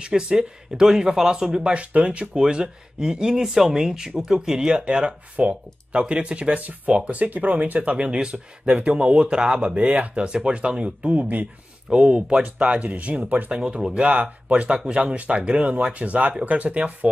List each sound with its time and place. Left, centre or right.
0.0 s speech: centre
11.9 s speech: centre
13.5 s speech: centre
14.0 s speech: right